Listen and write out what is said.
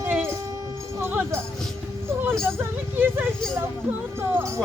ও বাজান, তোমার কাছে আমি কি চাইছিলাম কত?